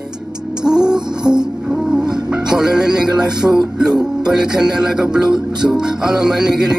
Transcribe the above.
Holding a nigga like Fruit Loop, but it connect like a Bluetooth. All of my niggas.